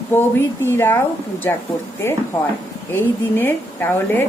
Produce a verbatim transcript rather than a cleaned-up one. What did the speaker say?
প্রভৃতিরাও পূজা করতে হয় এই দিনে। তাহলে।